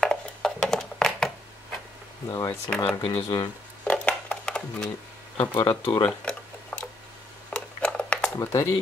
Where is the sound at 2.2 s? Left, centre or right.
Left.